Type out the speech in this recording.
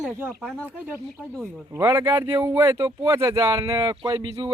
લેશો? ફાઇનલ કહી દો તો હું કહી દઉં યાર. વળગાડ જેવું હોય તો 5,000 ને કોઈ બીજું.